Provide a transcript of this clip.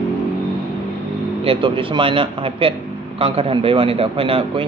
ꯂꯦꯞꯇꯣꯞꯁꯤ ꯁꯨꯃꯥꯏꯅ ꯍꯥꯏꯐꯦꯠ ꯀꯥꯡꯈꯠꯍꯟꯕꯩ ꯋꯥꯅꯤꯗ꯫ ꯑꯩꯈꯣꯏꯅ ꯀꯨꯏꯅ।